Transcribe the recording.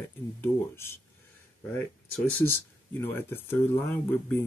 Endures, right? So this is, you know, at the third line, we're being